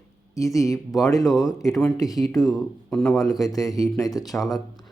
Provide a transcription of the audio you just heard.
ఇది బాడీలో ఎటువంటి హీటు ఉన్న వాళ్ళకైతే హీట్ని అయితే చాలా.